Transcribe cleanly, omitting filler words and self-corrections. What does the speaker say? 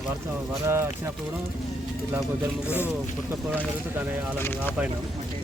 వరద వచ్చినప్పుడు కూడా ఇట్లా ఇద్దరు ముగ్గురు కొట్టుకుపోవడం జరుగుతుంది. దాన్ని వాళ్ళను కాపాడినాం.